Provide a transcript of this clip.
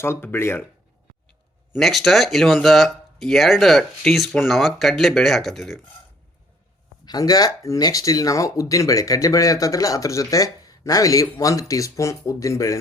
ಸ್ವಲ್ಪ ಬಿಳಿ ಎಳ್ಳು. ನೆಕ್ಸ್ಟ್ ಇಲ್ಲಿ ಒಂದು 2 ಟೀ ಸ್ಪೂನ್ ನಾವು ಕಡಲೆ ಬೇಳೆ ಹಾಕತ್ತಿದ್ವಿ. ಹಂಗೆ ನೆಕ್ಸ್ಟ್ ಇಲ್ಲಿ ನಾವು ಉದ್ದಿನ ಬೇಳೆ, ಕಡಲೆ ಬೇಳೆ ಇರ್ತೈತ್ರಲ್ಲ, ಅದ್ರ ಜೊತೆ ನಾವಿಲ್ಲಿ 1 ಟೀ ಸ್ಪೂನ್ ಉದ್ದಿನ ಬೇಳೆ.